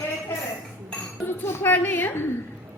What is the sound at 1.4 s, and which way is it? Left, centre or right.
Speech, left.